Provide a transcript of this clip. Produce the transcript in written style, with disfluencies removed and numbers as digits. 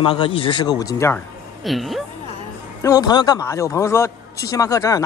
星巴克一直是个五金店呢。嗯。那我朋友干嘛去？我朋友说去星巴克整点。